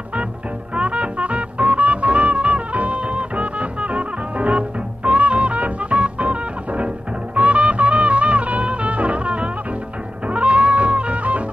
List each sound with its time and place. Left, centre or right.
0.7 s music: right